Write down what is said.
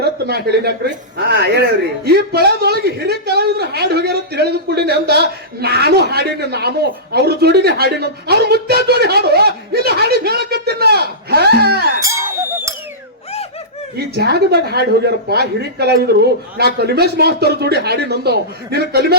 ನಾ ಹೇಳಿನಾಕ್ರಿ. ಹಾ, ಹೇಳವ್ರಿ. ಈ ಪಳದೊಳಗೆ ಹಿರಿಯ ಕಲಾವಿದ್ರು ಹಾಡಿ ಹೋಗ್ಯಾರ ಅಂತ ಹೇಳಿದ ಕೂಡಲೇ ಅಂದ, ನಾನು ಹಾಡಿನ, ನಾನು ಅವ್ರ ಜೋಡಿನೇ ಹಾಡಿನ, ಅವ್ರ ಮುತ್ತೆ ಜೋಡಿ ಹಾಡು, ಇಲ್ಲಿ ಹಾಡಿದ್ ಹೇಳಕತ್ತಿಲ್ಲ. ಈ ಜಾಗದಾಗ ಹಾಡಿ ಹೋಗ್ಯಾರಪ್ಪ ಹಿರಿ ಕಲಾವಿದರು. ನಾ ಕಲಿಮೇಶ್ ಮಾಸ್ತರ್ ಜೋಡಿ ಹಾಡಿ ನಂದವ್ ನಿನ್ನ ಕಲಿಮೇಶ್.